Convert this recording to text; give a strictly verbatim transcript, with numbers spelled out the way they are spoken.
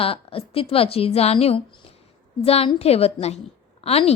अस्तित्वाची जाणीव जाण ठेवत नाही आणि.